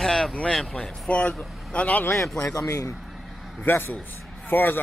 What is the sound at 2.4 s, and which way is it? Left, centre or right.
Speech, left.